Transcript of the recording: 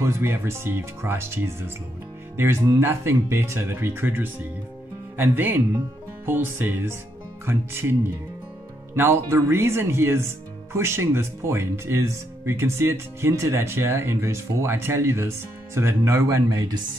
We have received Christ Jesus Lord. There is nothing better that we could receive. And then Paul says, continue. Now, the reason he is pushing this point is, we can see it hinted at here in verse 4. I tell you this so that no one may deceive.